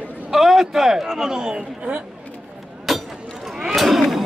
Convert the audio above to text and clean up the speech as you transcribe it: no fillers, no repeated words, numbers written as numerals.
¡Este! ¡Vámonos!